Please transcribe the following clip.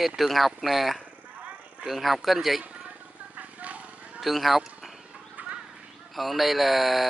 Trường học nè, trường học các anh chị, trường học. Còn đây là.